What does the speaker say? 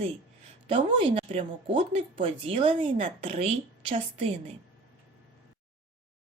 Тому і наш прямокутник поділений на три частини.